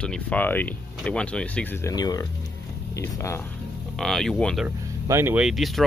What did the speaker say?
125, the 126 is the newer, if you wonder. But anyway, this truck.